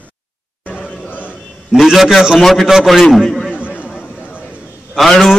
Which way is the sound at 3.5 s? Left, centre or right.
Left.